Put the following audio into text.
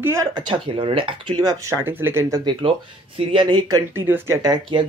यार अच्छा खेला उन्होंने एक्चुअली में। आप स्टार्टिंग से लेकर एंड तक देख लो, सीरिया ने ही कंटिन्यूसली अटैक किया।